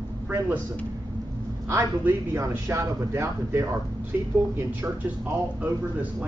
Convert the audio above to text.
Friend, listen. I believe beyond a shadow of a doubt that there are people in churches all over this land.